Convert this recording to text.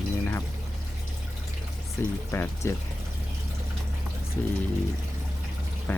นี้นะครับ 487 4